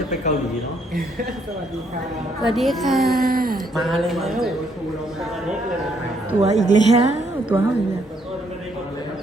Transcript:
ไปเกาหลีเนาะ สวัสดีค่ะ สวัสดีค่ะ มาแล้ว ตัวอีกแล้ว ตัวเฮาอีกแล้ว